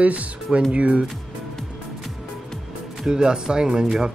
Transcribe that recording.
When you do the assignment, you have